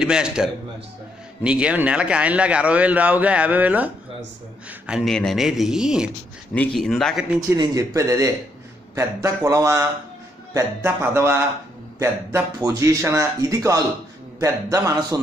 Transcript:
Master. నీకేం నెలకి ఆయనలాగా 60,000 రావుగా, 50,000 అని నేను అనేది నీకు ఇందాకటి నుంచి నేను చెప్పేది అదే. పెద్ద కులమా, పెద్ద పదవా, పెద్ద పొజిషనా ఇది కాదు, పెద్ద మనసు.